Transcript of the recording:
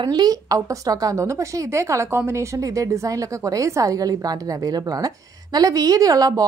Currently out of stock ആണെന്ന് തോന്നുന്നു. പക്ഷേ ഇതേ കളർ കോമ്പിനേഷന്റെ ഇതേ ഡിസൈനിലൊക്കെ കുറേ സാരികൾ ഈ ബ്രാൻഡിന് അവൈലബിൾ ആണ്. നല്ല വീതിയുള്ള.